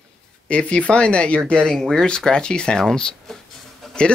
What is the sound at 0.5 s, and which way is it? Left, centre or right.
Speech, left.